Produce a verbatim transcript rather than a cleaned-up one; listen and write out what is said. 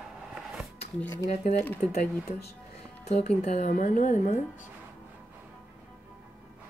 Mira, mira qué detallitos. Todo pintado a mano, además.